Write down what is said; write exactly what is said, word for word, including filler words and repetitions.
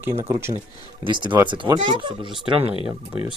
Який накручений. двісті двадцять вольт. Тут все дуже стрьомно, і я боюсь.